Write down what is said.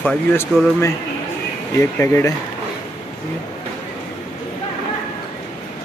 5 US dollar में ये एक पैकेट है।